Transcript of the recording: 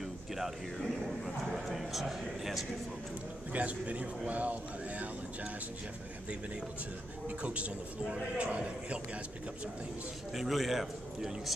Get out here and run through our things. It has a good flow to it. The guys who've been here for a while, Al and Josh and Jeff, have they been able to be coaches on the floor and trying to help guys pick up some things? They really have. Yeah, you can